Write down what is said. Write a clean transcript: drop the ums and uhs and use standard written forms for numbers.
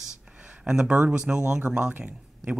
And the bird was no longer mocking. It